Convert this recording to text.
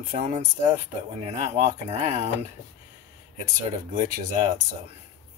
Filming stuff, but when you're not walking around, it sort of glitches out. So.